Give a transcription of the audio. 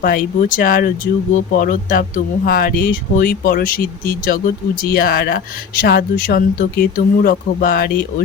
পাইব। চার যুগ পরতাপ তুমহারে, হই পরসিদ্ধি জগৎ উজিয়ারা। সাধু সন্তকে তুমু রখবারে। ও।